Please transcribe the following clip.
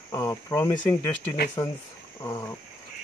Promising destinations.